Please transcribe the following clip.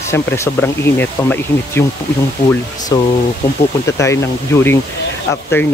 Siyempre sobrang init o mainit yung pool. So kung pupunta tayo ng during afternoon,